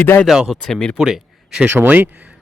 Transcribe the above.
বিদায় দেওয়া হচ্ছে মিরপুরে। সে সময়।